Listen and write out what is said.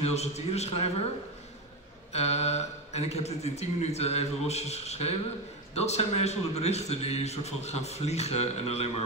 Satireschrijver. En ik heb dit in 10 minuten even losjes geschreven. Dat zijn meestal de berichten die een soort van gaan vliegen en alleen maar.